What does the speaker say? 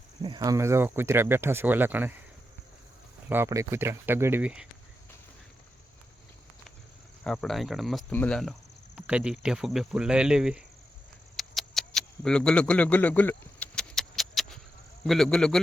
ને આમે જો કૂતરા બેઠા છે ઓલા કણે. તો આપણે કૂતરા તગડવી. આપણે અહીં કણે મસ્ત મજાનો કદી ટેફું બેફું લઈ લેવી. ગુલુ ગુલુ ગુલુ ગુલુ ગુલુ ગુલુ ગુલુ ગુલુ.